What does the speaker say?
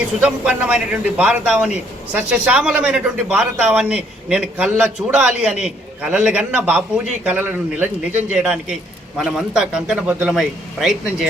సుసంపన్నమైనటువంటి భారతావని, సస్యశ్యామలమైనటువంటి భారతావని నేను కళ్ళ చూడాలి అని కలలు కన్న బాపూజీ కలలను నిజం చేయడానికి మనమంతా కంకణబద్ధులమై ప్రయత్నం చేయాలి.